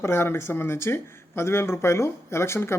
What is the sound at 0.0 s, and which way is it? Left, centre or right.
Speech, left.